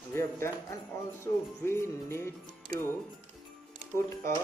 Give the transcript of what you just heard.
We have done, and also we need to put a